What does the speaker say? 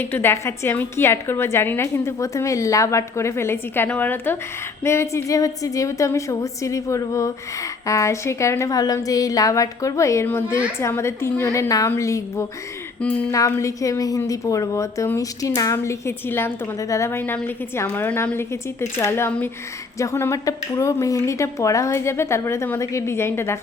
একটু দেখাচ্ছি আমি কি আর্ট করবো জানি না, কিন্তু প্রথমে লাভ আর্ট করে ফেলেছি। কেন বলো তো? ভেবেছি যে হচ্ছে যেহেতু আমি সবুজ চুড়ি পরবো, সে কারণে ভাবলাম যে এই লাভ আর্ট করবো, এর মধ্যে হচ্ছে আমাদের তিনজনের নাম লিখবো, নাম লিখে মেহেন্দি পরবো। তো মিষ্টি নাম লিখেছিলাম, তোমাদের দাদাভাই নাম লিখেছি, আমারও নাম লিখেছি। তো চলো আমি যখন আমারটা পুরো মেহেন্দিটা পরা হয়ে যাবে তারপরে তোমাদেরকে ডিজাইনটা দেখা।